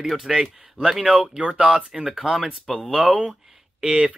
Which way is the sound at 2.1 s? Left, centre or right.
Centre.